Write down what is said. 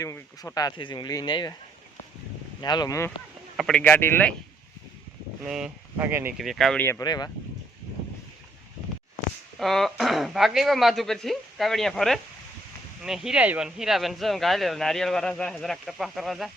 છોટા હાથે હું લઈને આવ્યા ને હાલો હું આપણી ગાડી લઈ ને ભાગે નીકળી કાવડિયા ભરેવા. ભાગે આવ્યા માથું પરથી કાવડિયા ભરે ને હીરા આવ્યા ને હીરાબેન જમ હાલે નારિયેળ વાળા જરાક તપાસ કરવા જા.